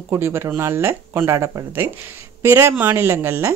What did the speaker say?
கூடி வரும் நாளில் கொண்டாடப்படுது. பிற மாநிலங்களில்.